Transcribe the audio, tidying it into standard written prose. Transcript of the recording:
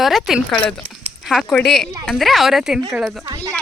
ಅವರೇ ತಿನ್ಕೊಳ್ಳೋದು. ಹಾಕೊಡಿ ಅಂದರೆ ಅವರೇ ತಿನ್ಕೊಳ್ಳೋದು.